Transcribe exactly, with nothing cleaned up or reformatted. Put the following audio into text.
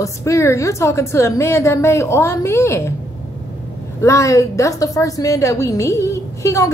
Spirit, you're talking to a man that made all men. Like, that's the first man that we need. He gonna